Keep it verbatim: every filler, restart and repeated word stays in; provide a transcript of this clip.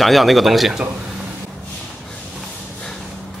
讲一讲那个东西。走。